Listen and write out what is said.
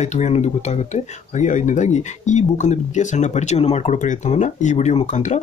ಆಯಿತು ಅನ್ನೋದು ಗೊತ್ತಾಗುತ್ತೆ. ಹಾಗೆ ಐದನೇದಾಗಿ ಈ ಭೂಖಂಡ ವಿದ್ಯೆಯ ಸಣ್ಣ ಪರಿಚಯವನ್ನು ಮಾಡಿಕೊಡೋ ಪ್ರಯತ್ನವನ್ನು ಈ ವಿಡಿಯೋ ಮುಖಾಂತರ.